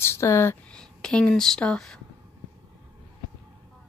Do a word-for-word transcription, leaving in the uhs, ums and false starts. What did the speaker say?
The king and stuff.